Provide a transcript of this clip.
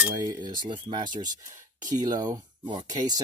way is LiftMaster's Kilo, or K7.